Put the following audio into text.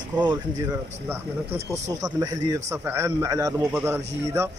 الحمد لله، بسم الله الرحمن الرحيم. كنشكر السلطات المحلية بصفة عامة على هذه المبادرة الجيدة.